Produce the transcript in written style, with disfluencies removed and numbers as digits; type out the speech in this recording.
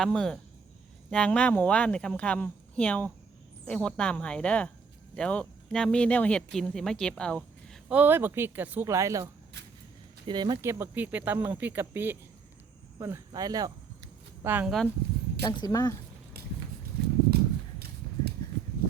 ามมื้อย่างมาหมู่ว่านนี่ค่ำๆเหี่ยว ได้หดน้ำให้เด้อเดี๋ยวยามมีแนวเห็ดกินสิมาเก็บเอา โอ้ยบักพริกก็สุกหลายแล้ว สิได้มาเก็บบักพริกไปตำบักพริกกะปิ พุ่นน่ะหลายแล้ว วางก่อนจังสิมา